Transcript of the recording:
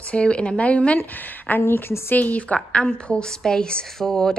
To in a moment, and you can see you've got ample space for